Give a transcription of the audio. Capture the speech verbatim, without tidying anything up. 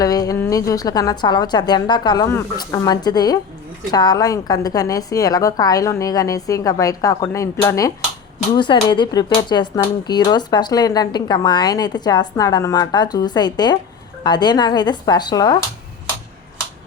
ఎన్ని జ్యూస్ల కన్నా చలవ చేద్ద ఎండాకాలం మంచిది చాలా. ఇంక అందుకనేసి ఎలాగో కాయలు ఉన్నాయి అనేసి ఇంకా బయట కాకుండా ఇంట్లోనే జ్యూస్ అనేది ప్రిపేర్ చేస్తున్నాను. ఇంక ఈరోజు స్పెషల్ ఏంటంటే ఇంకా మా ఆయన అయితే చేస్తున్నాడు అనమాట జ్యూస్ అయితే. అదే నాకైతే స్పెషల్.